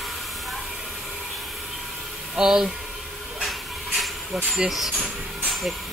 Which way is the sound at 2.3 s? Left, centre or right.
Centre.